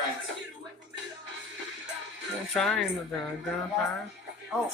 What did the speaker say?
I'm trying to. Oh.